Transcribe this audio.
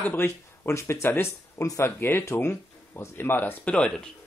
Bericht und Spezialist und Vergeltung, was immer das bedeutet.